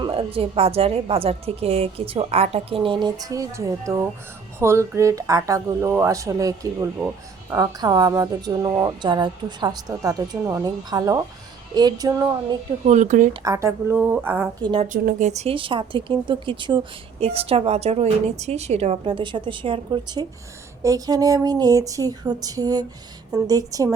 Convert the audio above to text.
যে বাজার থেকে কিছু আটা কিনে এনেছি, যেহেতু হোল গ্রেট আটাগুলো আসলে কি বলবো, খাওয়া আমাদের জন্য, যারা একটু স্বাস্থ্য তাদের জন্য অনেক ভালো। এর জন্য আমি একটু হোল গ্রেট আটাগুলো কেনার জন্য গেছি, সাথে কিন্তু কিছু এক্সট্রা বাজারও এনেছি, সেটাও আপনাদের সাথে শেয়ার করছি। এইখানে আমি নিয়েছি হচ্ছে, দেখছি।